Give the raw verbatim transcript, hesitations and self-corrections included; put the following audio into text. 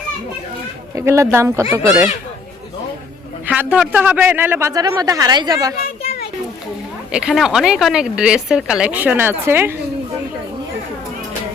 এগুলোর দাম কত করে? হাত ধরতে হবে, নাহলে বাজারের মধ্যে হারাই যাবা। এখানে অনেক অনেক ড্রেসের কালেকশন আছে।